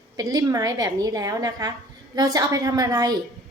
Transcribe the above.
เป็นลิ่มไม้แบบนี้แล้วนะคะ เราจะเอาไปทำอะไร